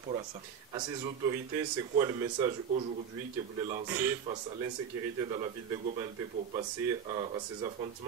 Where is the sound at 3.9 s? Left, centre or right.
Centre.